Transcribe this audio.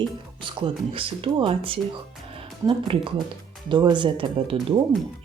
У складних ситуаціях. Наприклад, довезе тебе додому.